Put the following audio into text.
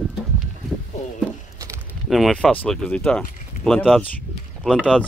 Não é fácil acreditar. Plantados.